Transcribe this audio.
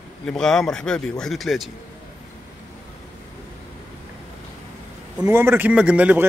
اللي بغاها مرحبا به. 31. والنوامر كما قلنا اللي بغى.